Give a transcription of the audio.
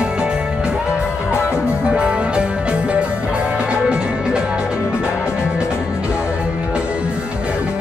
(no speech)